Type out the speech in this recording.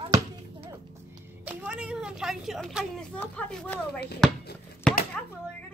If you're wondering who I'm talking to, I'm talking to this little puppy Willow right here. Watch out, Willow, you're gonna